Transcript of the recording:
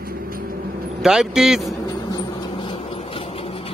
Diabetes.